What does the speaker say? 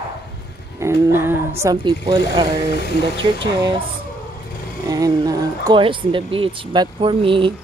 And some people are in the churches and of course in the beach. But for me,